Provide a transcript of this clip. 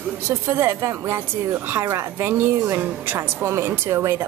So for the event, we had to hire out a venue and transform it into a way that